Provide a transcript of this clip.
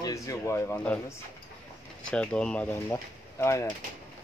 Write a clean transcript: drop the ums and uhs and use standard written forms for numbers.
Geziyor bu hayvanlarımız. İçeride olmadığında. Aynen.